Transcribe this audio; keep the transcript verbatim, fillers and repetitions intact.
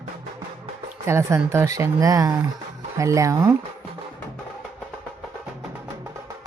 చాలా సంతోషంగా వెళ్ళాము.